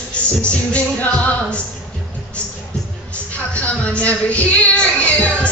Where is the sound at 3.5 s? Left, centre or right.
Centre.